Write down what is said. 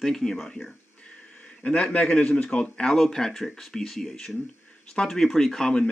Thinking about here. And that mechanism is called allopatric speciation. It's thought to be a pretty common